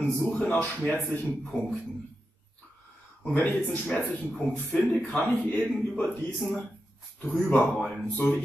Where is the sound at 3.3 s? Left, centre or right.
Left.